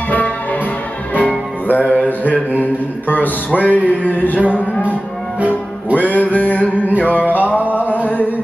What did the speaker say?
There's hidden persuasion within your eyes.